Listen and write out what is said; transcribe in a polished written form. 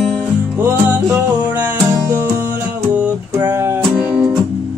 Oh Lord, I thought I would cry.